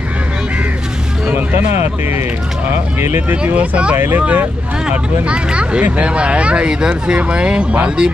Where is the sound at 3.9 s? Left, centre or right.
Right.